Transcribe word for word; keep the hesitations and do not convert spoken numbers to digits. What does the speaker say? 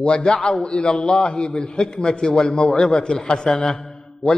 ودعوا إلى الله بالحكمة والموعظة الحسنة.